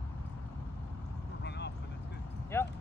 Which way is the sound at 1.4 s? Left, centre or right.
Left.